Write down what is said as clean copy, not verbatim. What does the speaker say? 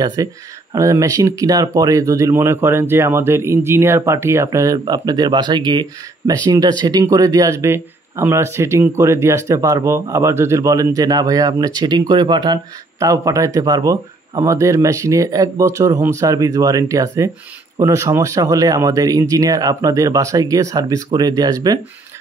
আছে। আপনাদের মেশিন কেনার পরে যদি মনে করেন যে আমাদের ইঞ্জিনিয়ার পাঠিয়ে আপনাদের বাসায় গিয়ে মেশিনটা সেটিং করে দিয়ে আসবে, আমরা সেটিং করে দিয়ে আসতে পারবো। আবার যদি বলেন যে না ভাইয়া আপনি সেটিং করে পাঠান, তাও পাঠাইতে পারবো। আমাদের মেশিনে 1 বছর home service warranty আছে। কোনো সমস্যা হলে আমাদের ইঞ্জিনিয়ার আপনাদের বাসায় গিয়ে সার্ভিস করে দিয়ে আসবে।